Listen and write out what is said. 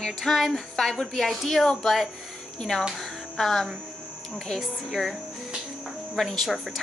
Your time, 5 would be ideal, but you know, in case you're running short for time.